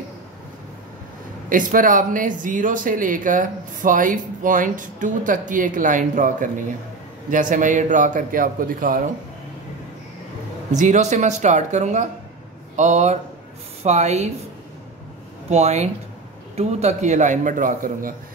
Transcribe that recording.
इस पर आपने 0 से लेकर 5.2 तक की एक लाइन ड्रा करनी है। जैसे मैं ये ड्रा करके आपको दिखा रहा हूँ, 0 से मैं स्टार्ट करूँगा और 5.2 तक ये लाइन मैं ड्रा करूँगा।